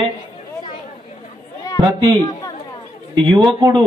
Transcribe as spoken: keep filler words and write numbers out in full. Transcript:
ప్రతి యువకుడు.